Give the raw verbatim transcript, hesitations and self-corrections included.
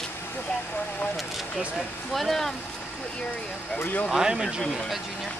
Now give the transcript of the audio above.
Trust me. What um, what year are you? What are y'all doing? I'm a junior. A junior.